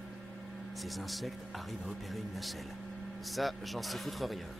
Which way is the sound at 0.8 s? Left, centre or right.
Centre.